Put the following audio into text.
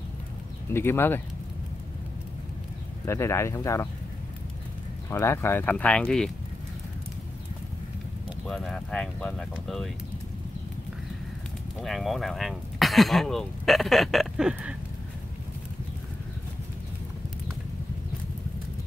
Đi kiếm ớt rồi. Để đây đại đi, không sao đâu. Hồi lát là thành than chứ gì. Một bên là than, một bên là còn tươi. Muốn ăn món nào ăn, hai món luôn.